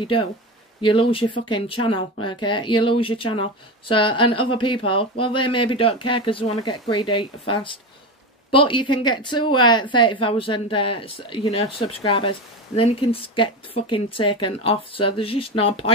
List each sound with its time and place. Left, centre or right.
0.0 s a woman's voice: centre